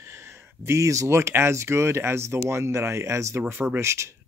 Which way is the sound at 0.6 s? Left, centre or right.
Right.